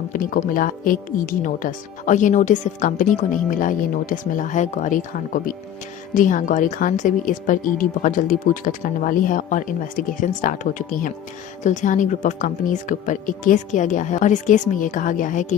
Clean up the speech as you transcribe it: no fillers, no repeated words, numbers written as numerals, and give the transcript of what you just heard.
Company को मिला एक ईडी नोटिस और ये नोटिस सिर्फ कंपनी को नहीं मिला, ये नोटिस मिला है गौरी खान को भी। जी हाँ, गौरी खान से भी इस पर ईडी बहुत जल्दी पूछताछ करने वाली है और इन्वेस्टिगेशन स्टार्ट हो चुकी है। तुलसियानी group of companies के ऊपर एक केस किया गया है और इस केस में ये कहा गया है कि